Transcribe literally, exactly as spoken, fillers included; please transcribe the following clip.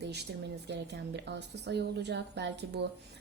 Değiştirmeniz gereken bir Ağustos ayı olacak. Belki bu